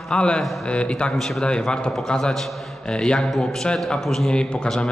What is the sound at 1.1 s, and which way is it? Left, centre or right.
A man's voice, centre.